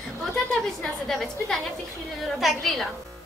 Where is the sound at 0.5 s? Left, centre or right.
Centre.